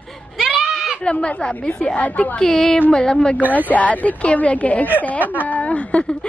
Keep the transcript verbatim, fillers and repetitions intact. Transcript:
Direk! Walang masabi si Ate Kim. Walang magawa si Ate Kim. Nag-eksena.